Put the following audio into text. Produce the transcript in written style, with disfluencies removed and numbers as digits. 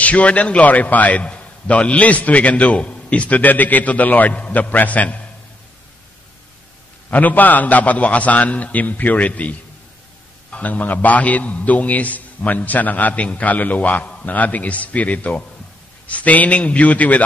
Assured and glorified, the least we can do is to dedicate to the Lord the present. Ano pa ang dapat wakasan? Impurity. Ng mga bahid, dungis, mantsa ng ating kaluluwa, ng ating espiritu. Staining beauty with